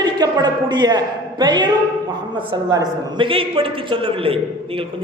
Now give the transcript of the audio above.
உச்சரிக்கப்படக்கூடிய பெயரும் முஹம்மது ஸல்லல்லாஹு அலைஹி வஸல்லம். மிகைப்படுத்தி சொல்லவில்லை. நீங்கள் கொஞ்சம்.